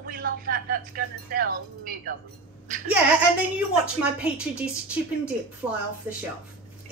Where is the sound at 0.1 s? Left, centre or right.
Right.